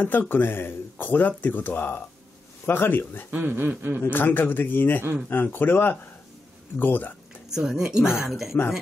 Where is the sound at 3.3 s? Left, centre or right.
Right.